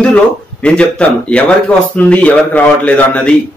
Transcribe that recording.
ఇందులో నేను చెప్తాను ఎవరికి వస్తుంది ఎవరికి రావట్లేదు అన్నది.